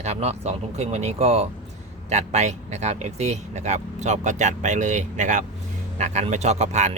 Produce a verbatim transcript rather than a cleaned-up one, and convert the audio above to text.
นะครับเนาะสองทุ่มครึ่งวันนี้ก็ จัดไปนะครับ FC นะครับชอบก็จัดไปเลยนะครับนะคันไม่ชอบก็ผ่าน.